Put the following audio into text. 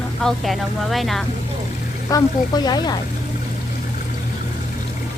เอาแขนออกมาว่ายน้ำ ก้ามปูก็ใหญ่ใหญ่